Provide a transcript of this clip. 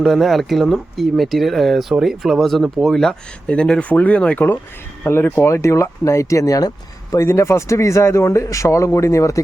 തന്നെ അലക്കിലൊന്നും ഈ material, sorry, flowers ഒന്നും പോവില്ല. ഇതിന്റെ ഒരു ഫുൾ വ്യൂ നോക്കിക്കോളൂ. നല്ലൊരു ക്വാളിറ്റിയുള്ള നൈറ്റി തന്നെയാണ്. അപ്പോൾ ഇതിന്റെ ഫസ്റ്റ് പീസ് ആയതുകൊണ്ട് ഷോളും കൂടി നിവർത്തി.